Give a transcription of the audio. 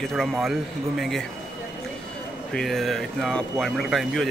थोड़ा मॉल घूमेंगे, फिर इतना अपॉइंटमेंट का टाइम भी हो।